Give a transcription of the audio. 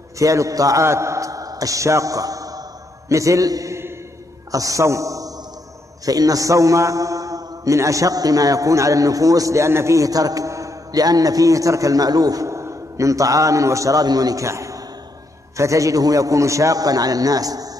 فعل الطاعات الشاقة مثل الصوم، فإن الصوم من أشق ما يكون على النفوس لأن فيه ترك المألوف من طعام وشراب ونكاح، فتجده يكون شاقا على الناس.